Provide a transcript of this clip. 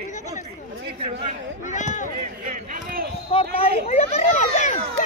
Corta ahí. ¡Oye, arriba, ya!